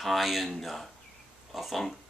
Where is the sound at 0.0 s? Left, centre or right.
Centre.